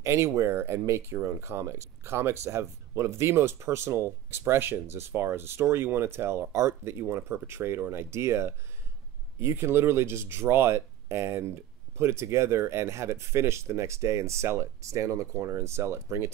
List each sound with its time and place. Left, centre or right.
0.0 s speech: right